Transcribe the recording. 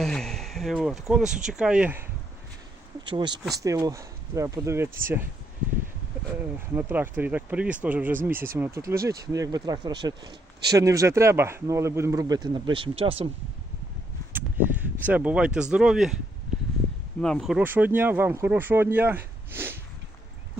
От, колесо чекає, чогось пустило, треба подивитися на тракторі. Так привіз, теж вже з місяць воно тут лежить. Ну, якби трактора ще не вже треба, ну, але будемо робити найближчим часом. Все, бувайте здорові. Нам хорошого дня, вам хорошого дня.